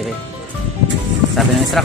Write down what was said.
Sabi ng instructor,